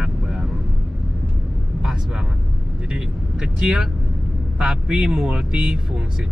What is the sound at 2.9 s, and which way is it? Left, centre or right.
Speech, centre.